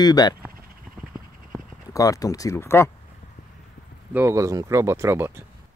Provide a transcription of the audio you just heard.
Über. Kartum ciluka. Dolgozunk, robot, robot.